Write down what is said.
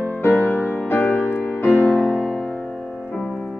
(no speech)